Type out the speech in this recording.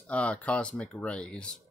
cosmic rays.